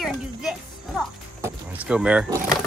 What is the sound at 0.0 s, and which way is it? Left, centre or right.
Music, centre.